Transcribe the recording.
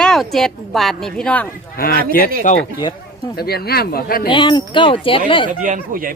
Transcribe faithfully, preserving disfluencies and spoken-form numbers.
เก้าเจ็ดบาทนี่พี่น้อง ห้าเจ็ดเก้าเจ็ด ทะเบียนงามบ่คัน แม่นเก้าเจ็ดเลย ทะเบียนผู้ใหญ่